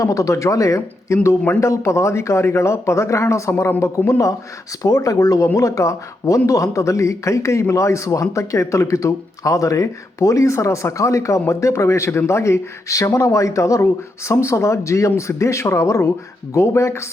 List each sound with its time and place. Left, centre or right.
0.0 s a man's voice: left
16.6 s speech: left